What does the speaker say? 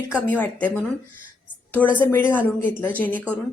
कमी वाटते म्हणून थोडंसं मीठ घालून घेतलं, जेणेकरून.